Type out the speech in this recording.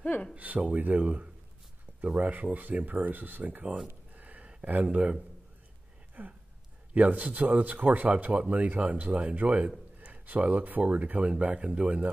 So we do the rationalists, the empiricists, and Kant. And yeah, that's a course I've taught many times and I enjoy it. So I look forward to coming back and doing that.